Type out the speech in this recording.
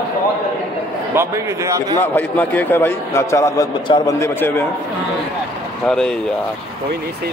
इतना भाई, इतना केक है भाई, चार बंदे बचे हुए हैं। अरे यार कोई नहीं, सही।